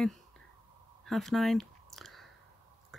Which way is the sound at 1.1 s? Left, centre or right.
Centre.